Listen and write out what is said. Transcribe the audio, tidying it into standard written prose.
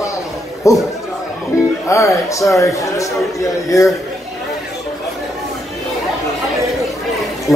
Oh. All right, sorry. Here.